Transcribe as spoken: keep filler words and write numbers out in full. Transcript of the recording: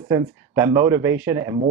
That motivation and more.